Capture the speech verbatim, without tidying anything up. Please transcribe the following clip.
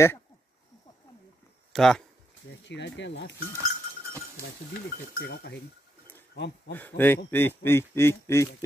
É. Tá. Vai tirar até lá, sim. Você vai subir ali, você vai pegar o carreirinho. Vamos, vamos, vamos. Vem, vem, vem, vem, vem.